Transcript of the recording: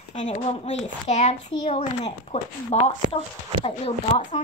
And it won't let your scabs heal, and it puts spots on, like little dots on.